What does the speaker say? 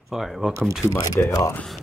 All right, welcome to my day off.